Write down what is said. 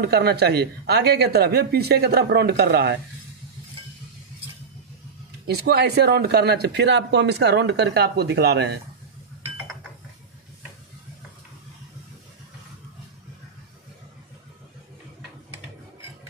करना चाहिए आगे के तरफ, ये पीछे के तरफ राउंड कर रहा है, इसको ऐसे राउंड करना चाहिए। फिर आपको हम इसका राउंड करके आपको दिखला रहे हैं।